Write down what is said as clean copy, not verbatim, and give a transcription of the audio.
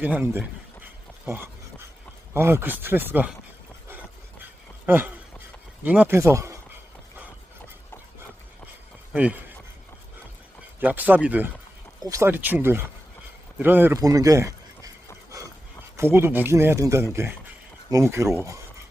하는데, 그 스트레스가, 눈앞에서 이 얍삽이들, 꼽사리충들 이런 애를 보는 게, 보고도 묵인해야 된다는 게 너무 괴로워.